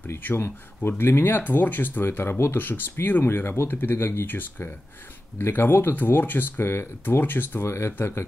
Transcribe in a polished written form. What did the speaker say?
Причем вот для меня творчество – это работа Шекспиром или работа педагогическая. Для кого-то творчество – это